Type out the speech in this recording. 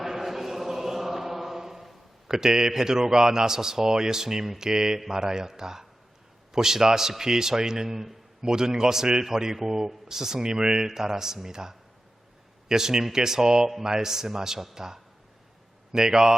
그때 베드로가 나서서 예수님께 말하였다. 보시다시피 저희는 모든 것을 버리고 스승님을 따랐습니다. 예수님께서 말씀하셨다. 내가